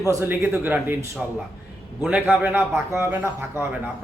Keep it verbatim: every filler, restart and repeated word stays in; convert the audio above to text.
বছর লিখিত গ্যারান্টি ইনশাল্লাহ। গুনে খাবে না, বাঁকা হবে না, ফাঁকা হবে না।